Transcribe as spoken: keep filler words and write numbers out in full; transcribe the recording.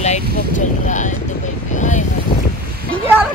Light कब जल रहा है दुबई में, आए हाय।